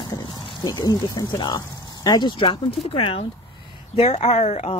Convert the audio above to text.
Not gonna make any difference at all. And I just drop them to the ground. There are